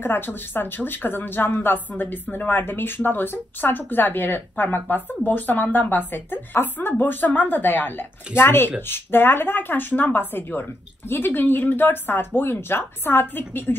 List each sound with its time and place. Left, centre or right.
0.0 s speech: left